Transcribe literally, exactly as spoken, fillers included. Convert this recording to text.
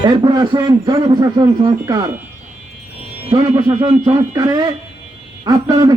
এরপর আসেন জনপ্রশাসন সংস্কার। জনপ্রশাসন সংস্কারে আপনারা।